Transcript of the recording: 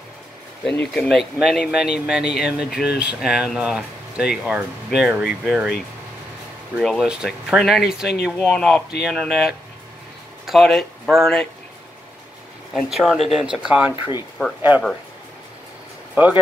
Then you can make many, many, many images, and they are very, very realistic. Print anything you want off the internet, cut it, burn it, and turn it into concrete forever. Okay.